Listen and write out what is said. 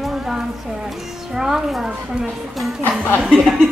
Gone to a strong love for Mexican candy.